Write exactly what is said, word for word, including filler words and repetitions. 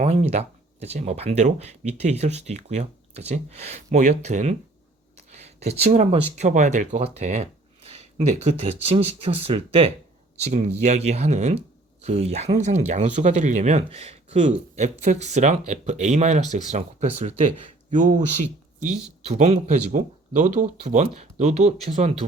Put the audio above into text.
상황입니다. 그치? 뭐 반대로 밑에 있을 수도 있고요. 그치? 뭐 여튼 대칭을 한번 시켜봐야 될 것 같아. 근데 그 대칭 시켰을 때 지금 이야기하는 그 항상 양수가 되려면 그 에프엑스랑 에프에이-엑스랑 곱했을 때 요 식이 두 번 곱해지고 너도 두 번, 너도 최소한 두.